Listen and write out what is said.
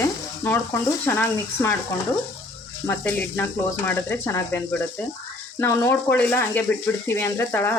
ನೋಡಿಕೊಂಡು ಚೆನ್ನಾಗಿ ಮಿಕ್ಸ್ ಮಾಡಿಕೊಂಡು ಮತ್ತೆ ಲಿಡ್ನ ಕ್ಲೋಸ್ ಮಾಡಿದ್ರೆ ಚೆನ್ನಾಗಿ ಬೆಂದ್ಬಿಡುತ್ತೆ. ನಾವು ನೋಡ್ಕೊಳ್ಳಿಲ್ಲ, ಹಾಗೆ ಬಿಟ್ಬಿಡ್ತೀವಿ ಅಂದರೆ ತಳ.